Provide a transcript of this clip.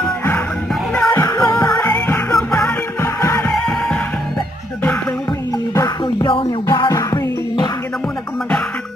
Nobody, nobody, nobody. Back to the days when we were so young and watery. 모든 게 너무나 꿈만 같아.